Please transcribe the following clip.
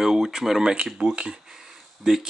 Meu último era o MacBook de